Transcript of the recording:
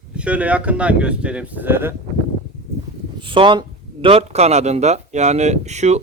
Şöyle yakından göstereyim sizlere. Son 4 kanadında, yani şu